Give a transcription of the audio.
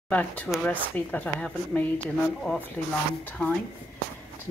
Back to a recipe that I haven't made in an awfully long time.